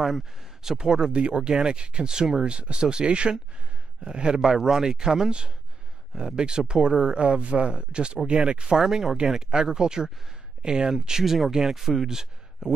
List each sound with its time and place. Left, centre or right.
0.7 s speech: right
11.0 s speech: centre
12.6 s speech: right